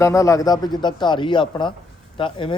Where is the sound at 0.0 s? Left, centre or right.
Centre.